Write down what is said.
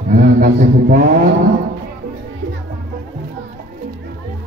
Nah, kasih kupon.